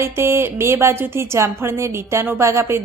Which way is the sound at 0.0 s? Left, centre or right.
Right.